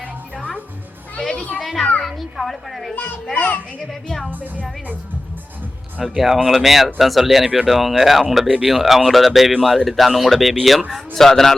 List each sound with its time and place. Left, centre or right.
1.2 s children playing: centre
1.6 s a child's voice: centre
3.3 s a child's voice: left
6.1 s speech: centre